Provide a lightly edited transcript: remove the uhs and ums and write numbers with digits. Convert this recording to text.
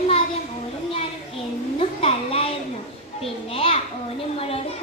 ആദ്യം ഓനും ഞാനും എന്നും തല്ലായിരുന്നു. പിന്നെ ഓനും നമ്മളോട്.